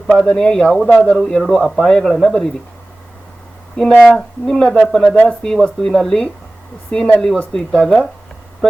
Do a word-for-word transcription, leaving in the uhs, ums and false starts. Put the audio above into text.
ಉತ್ಪಾದನೆಯ ಯಾವುದಾದರೂ ಎರಡು ಅಪಾಯಗಳನ್ನು ಬರೀರಿ. ಇನ್ನು ನಿಮ್ನ ದರ್ಪಣದ ಸಿ ವಸ್ತುವಿನಲ್ಲಿ ಸಿನಲ್ಲಿ ವಸ್ತು ಇಟ್ಟಾಗ.